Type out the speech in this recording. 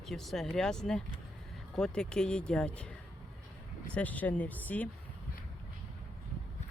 Все грязне, котики їдять. Це ще не всі.